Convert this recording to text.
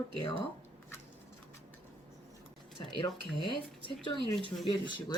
볼게요. 자, 이렇게 색종이를 준비해 주시고요.